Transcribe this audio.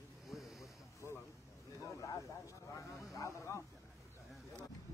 تعال تعال تعال.